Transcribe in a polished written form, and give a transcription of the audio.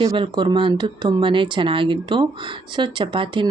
Vegetable kurma ಅಂತೂ ತುಂಬಾ ಚೆನ್ನಾಗಿತ್ತು. ಸೊ ಚಪಾತಿ.